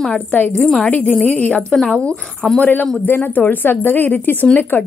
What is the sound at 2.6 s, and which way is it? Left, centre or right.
A woman's voice, left.